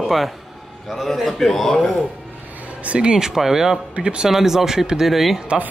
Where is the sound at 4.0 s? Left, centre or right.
Right.